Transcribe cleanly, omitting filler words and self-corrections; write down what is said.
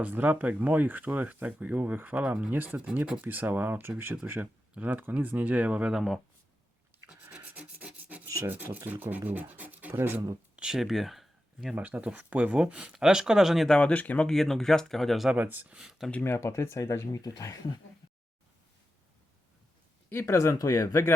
Zdrapek moich, których tak ją wychwalam, niestety nie popisała. Oczywiście tu się, Renatko, nic nie dzieje, bo wiadomo, że to tylko był prezent od ciebie. Nie masz na to wpływu. Ale szkoda, że nie dała dyszki. Mogli jedną gwiazdkę chociaż zabrać tam, gdzie miała Patrycja, i dać mi tutaj. I prezentuję wygraną.